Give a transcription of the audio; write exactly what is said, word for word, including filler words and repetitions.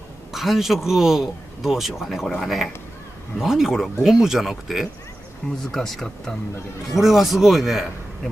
感触をどうしようかね、これはね。何これはゴムじゃなくて難しかったんだけど。これはすごいね。